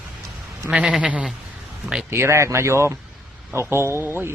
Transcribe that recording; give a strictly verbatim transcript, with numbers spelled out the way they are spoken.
แม่ ไม่ทีแรกนะโยม โอ้โห